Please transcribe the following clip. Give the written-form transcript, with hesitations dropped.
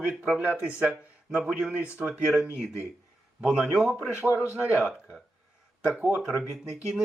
Відправлятися на будівництво піраміди, бо на нього прийшла рознарядка. Так от, робітники не